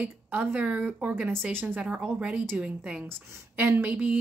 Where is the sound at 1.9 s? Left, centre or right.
Centre.